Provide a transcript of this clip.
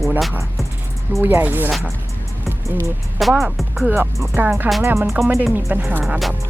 นะคะ รูใหญ่อยู่นะคะ อย่างนี้แต่ว่าคือกางครั้งแรกมันก็ไม่ได้มีปัญหาแบบ